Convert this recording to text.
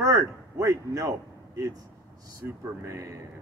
Bird. Wait, no, it's Superman.